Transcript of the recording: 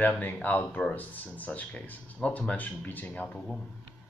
Condemning outbursts in such cases, not to mention beating up a woman.